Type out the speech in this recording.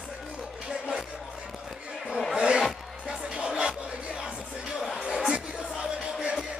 Seguro que en cualquier momento reviento. ¿Qué haces tú hablando de vieja esa señora? Si tú y yo sabemos que tiene.